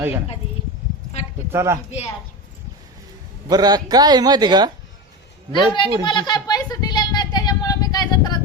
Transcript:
आहे का नाही? एखादी फाटकी चला. तुटकी बॅग. बरं, काय आहे माहिती का, लय पोरींची नवऱ्याने मला काय पैसे दिलेले नाही, त्याच्यामुळे मी काय जत्रा.